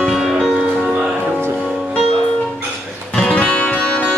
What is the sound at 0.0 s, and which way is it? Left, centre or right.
Music, centre.